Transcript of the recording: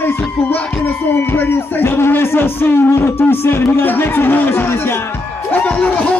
For rocking us on the radio station. WSOC 103.7. You guys make some noise for these guys. I got a little.